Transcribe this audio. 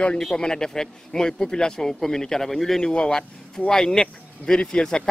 Loolu ñi ko mën a def rek mooy population commune Thiénaba. Ñu leen di woowaat fu waay nekk vérifier sa.